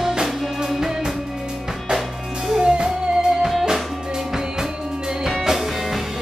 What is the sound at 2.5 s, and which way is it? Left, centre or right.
Music, right.